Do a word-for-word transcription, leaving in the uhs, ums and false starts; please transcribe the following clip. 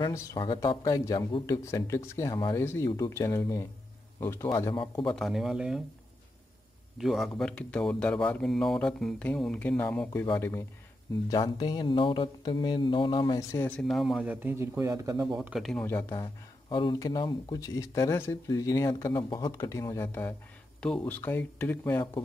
Friends, स्वागत है आपका exam Guru tips and tricks के हमारे इस यूट्यूब चैनल में। दोस्तों, आज हम आपको बताने वाले हैं जो अकबर के दरबार में नौ रत्न थे उनके नामों के बारे में। जानते हैं नौ रत्न में नौ नाम ऐसे ऐसे नाम आ जाते हैं जिनको याद करना बहुत कठिन हो जाता है और उनके नाम कुछ इस तरह से जिन्हें याद करना बहुत कठिन हो जाता है। तो उसका एक ट्रिक मैं आपको।